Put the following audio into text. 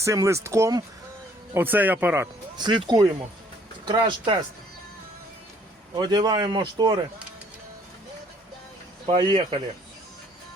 Цим листком оцей апарат. Слідкуємо. Краш-тест. Одіваємо штори. Поїхали.